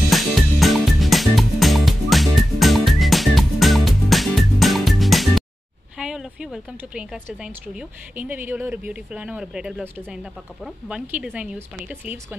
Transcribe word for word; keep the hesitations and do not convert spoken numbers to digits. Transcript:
Hi all of you, welcome to Priyanka's Design Studio. இந்த வீடியோவில் ஒரு பியூட்டிஃபுல்லான ஒரு bridal blouse design தான் பார்க்க போகிறோம். வங்கி டிசைன் யூஸ் பண்ணிட்டு ஸ்லீவ்ஸ்க்கு வந்து.